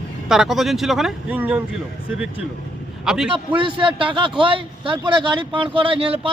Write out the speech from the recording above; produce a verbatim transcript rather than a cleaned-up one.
তারা কতজন ছিল ওখানে? তিনজন ছিল, সিভিক ছিল। আপনি পুলিশের টাকা খোয়, তারপরে গাড়ি পার করায়, নিয়ে।